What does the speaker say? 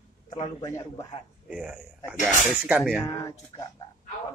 Terlalu banyak rubahan. Iya. Agak riskan ya. Juga.